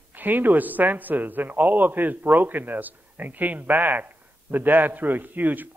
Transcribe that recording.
came to his senses in all of his brokenness and came back, the dad threw a huge